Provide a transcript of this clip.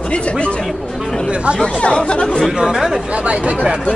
With people. You're manager.